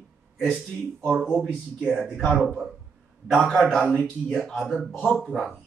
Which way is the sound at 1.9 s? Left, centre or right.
Centre.